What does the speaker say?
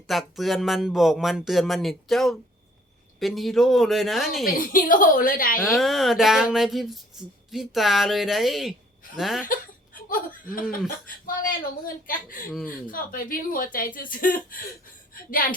ตักเตือนมันบอกมันเตือนมันนี่เจ้าเป็นฮีโร่เลยนะนี่ เป็นฮีโร่เลยใด เออดังในพริบตาเลยได้นะ ว่าแม่นบ่มื่นกัน อืม เข้าไปพิมพ์หัวใจซื่อๆย่าน